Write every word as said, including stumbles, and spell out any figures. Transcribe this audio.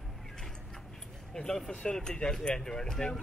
There's no facilities out the end or anything.